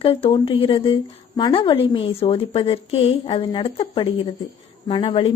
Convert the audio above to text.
தோன்றுகிறது. மன வலிமையை சோதிப்பதற்கே அது நடத்தப்படுகிறது. மன வலிமை.